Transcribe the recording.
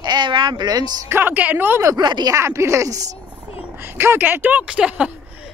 Air ambulance. Can't get a normal bloody ambulance. Can't get a doctor.